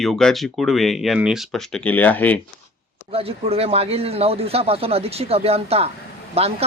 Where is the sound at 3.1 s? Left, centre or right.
Right.